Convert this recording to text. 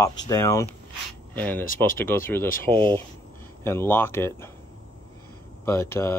Drops down, and it's supposed to go through this hole and lock it, but